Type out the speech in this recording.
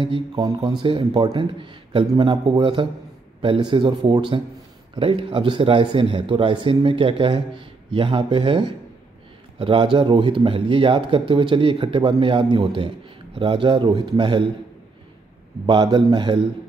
कि कौन कौन से इंपॉर्टेंट, कल भी मैंने आपको बोला था पैलेसेस और फोर्ट्स हैं, राइट। अब जैसे रायसेन है तो रायसेन में क्या क्या है, यहाँ पे है राजा रोहित महल। ये याद करते हुए चलिए, इकट्ठे बाद में याद नहीं होते हैं। राजा रोहित महल, बादल महल।